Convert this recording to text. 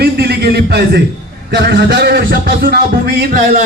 दिली गेली पाहिजे, कारण हजारो वर्षापासून हा भूमिहीन राहिला.